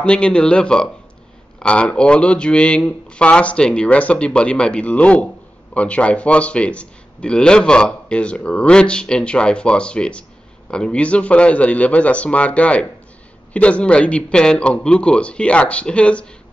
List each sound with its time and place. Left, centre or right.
0.0 s a man's voice: centre